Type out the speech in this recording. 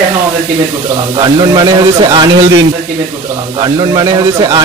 এখন আমাদেরকে বের করতে হবে। আননোন মানে হচ্ছে আনহেলদি, বের করতে হবে। আননোন মানে হচ্ছে।